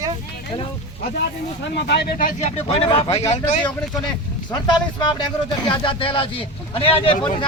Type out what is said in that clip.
આઝાદ હિન્દુસ્તાનમાં ભાઈ બેઠા છીએ આપણે, કોઈને બાપ નથી. 1947માં આપણે અંગ્રેજોથી આઝાદ થયેલા છીએ અને આજે પોલીસ.